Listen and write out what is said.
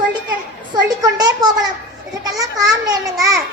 சொல்லிக்கொண்டே போகலாம். இதற்கெல்லாம் காரணம் என்னங்க?